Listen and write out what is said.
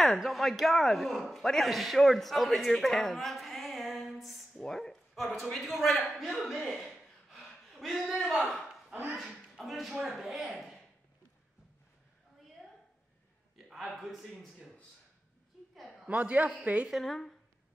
Oh my god! Why do you have shorts over your pants? My pants. What? All right, but so we have to go right now. We have a minute. We have a minute, Mom. I'm gonna join a band. Oh yeah? Yeah, I have good singing skills. Mom, do you have faith in him?